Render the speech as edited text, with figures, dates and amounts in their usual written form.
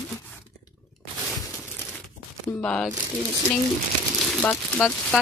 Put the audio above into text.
Bag, tinikling backpack.